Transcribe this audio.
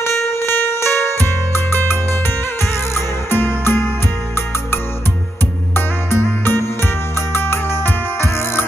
(no speech)